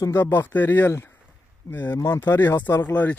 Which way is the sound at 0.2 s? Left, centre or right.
Left.